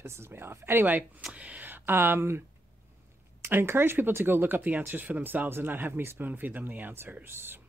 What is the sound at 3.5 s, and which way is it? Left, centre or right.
Speech, right.